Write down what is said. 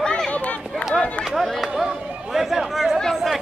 Plays it first and second.